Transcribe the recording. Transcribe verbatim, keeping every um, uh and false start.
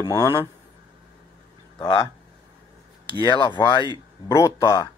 Semana, tá? Que ela vai brotar.